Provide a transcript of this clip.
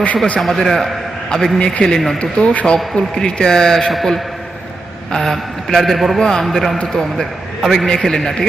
দর্শক আছে, আমাদের আবেগ নিয়ে খেলেন অন্তত সকল প্লেয়ারদের বলবো, আমাদের অন্তত আমাদের আবেগ নিয়ে খেলেন না, ঠিক।